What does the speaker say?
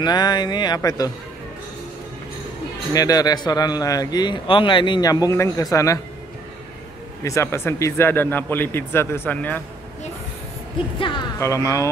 Nah, ini apa itu? Ini ada restoran lagi. Oh enggak, ini nyambung neng ke sana. Bisa pesan pizza dan Napoli pizza tulisannya. Yes, pizza. Kalau mau.